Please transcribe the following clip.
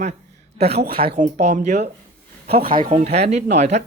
แต่เขาขายของปลอมเยอะ เขาขายของแท้นิดหน่อยถ้า